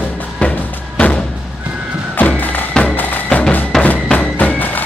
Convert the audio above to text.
(no speech)